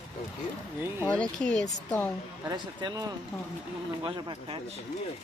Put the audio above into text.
Olha aqui esse tom. Parece até no negócio de abacate.